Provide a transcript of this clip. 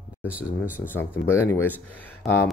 This is missing something, but anyways,